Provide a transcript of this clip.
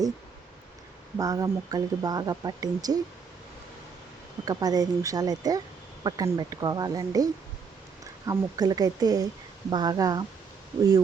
బాగా ముక్కలకి బాగా పట్టించి ఒక 15 నిమిషాలు అయితే పక్కన పెట్టుకోవాలండి. ఆ ముక్కలకైతే బాగా ఈ.